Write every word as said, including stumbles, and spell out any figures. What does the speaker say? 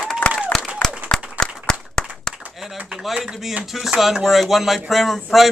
And I'm delighted to be in Tucson, where I won my primary.